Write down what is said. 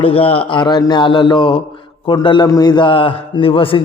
అరణ్యాలలో కొండల మీద నివసించ.